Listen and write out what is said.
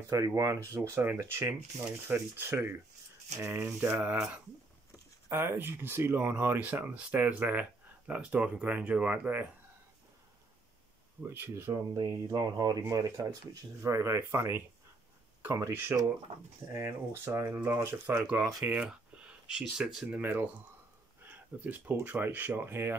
31, which is also in The Chimp, 1932. And as you can see, Laurel and Hardy sat on the stairs there. That's Dorothy Grainger right there, which is from the Laurel and Hardy murder case, which is a very, very funny comedy short. And also in a larger photograph here, she sits in the middle of this portrait shot here.